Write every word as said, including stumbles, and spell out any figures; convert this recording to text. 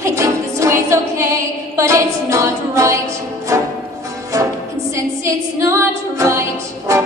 I think this way's okay, but it's not right. And since it's not right,